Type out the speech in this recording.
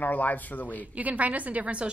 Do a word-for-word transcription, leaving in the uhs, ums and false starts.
Our lives for the week. You can find us in different social